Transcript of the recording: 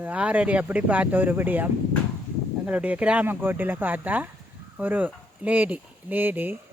6:30 அப்படி பார்த்த ஒரு விடயம். எங்களுடைய கிராம கோட்டில் பார்த்தா ஒரு லேடி.